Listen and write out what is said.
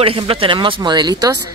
Por ejemplo, tenemos modelitos.